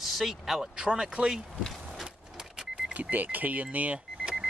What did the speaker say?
Seat electronically. Get that key in there.